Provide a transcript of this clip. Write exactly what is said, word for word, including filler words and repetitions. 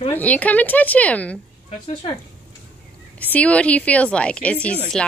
You come and touch him. Touch the shark. See what he feels like. Is he See what he feels like.